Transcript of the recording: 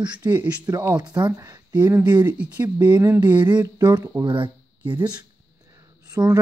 3D eşittir 6'dan D'nin değeri 2, B'nin değeri 4 olarak gelir. Sonra